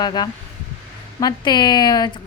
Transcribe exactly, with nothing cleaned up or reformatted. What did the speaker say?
ಮತ್ತು.